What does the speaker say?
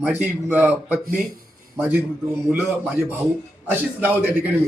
माझी पत्नी, माझी मुलं, माझे भाऊ अशीच नावं त्या ठिकाणी.